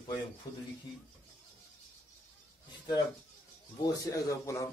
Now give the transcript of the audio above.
Poem खुद लिखी। इसी तरह बहुत से एग्जाम्पल हम।